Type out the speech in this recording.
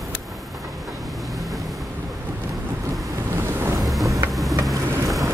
(no speech)